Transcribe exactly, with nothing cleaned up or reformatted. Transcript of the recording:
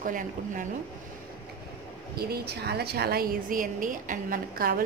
అనుకుంటున్నాను. ఇది చాలా చాలా ఈజీ అండి. అండ్ మనకు కావాల్సిన.